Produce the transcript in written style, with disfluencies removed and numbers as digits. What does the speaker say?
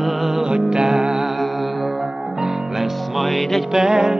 Elhagytál, lesz majd egy perc.